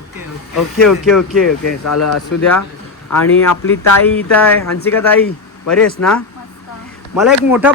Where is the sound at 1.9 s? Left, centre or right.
Left.